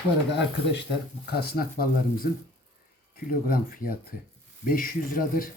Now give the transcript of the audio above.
Bu arada arkadaşlar bu kasnak ballarımızın kilogram fiyatı 500 liradır.